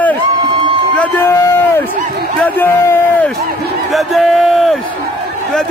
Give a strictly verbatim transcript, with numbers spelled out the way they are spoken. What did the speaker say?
Rajeesh Rajeesh Rajeesh.